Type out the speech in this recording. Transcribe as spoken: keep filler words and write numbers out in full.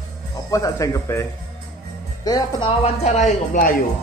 Apa sak jangkepe? Dia apa tak wawancarai kok mlayu.